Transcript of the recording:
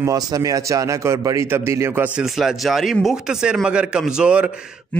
मौसम में अचानक और बड़ी तब्दीलियों का सिलसिला जारी। मुख्तसर मगर कमज़ोर।